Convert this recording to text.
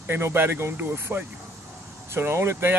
Ain't nobody gonna do it for you. So the only thing